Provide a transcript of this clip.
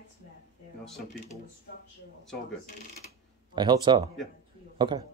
You know, some people, it's all good. I hope so. Yeah. Okay.